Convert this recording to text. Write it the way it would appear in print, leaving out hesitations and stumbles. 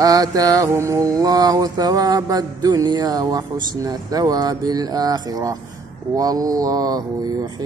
آتاهم الله ثواب الدنيا وحسن ثواب الآخرة والله يحب.